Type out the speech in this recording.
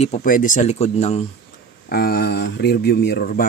Hindi po pwede sa likod ng rear view mirror.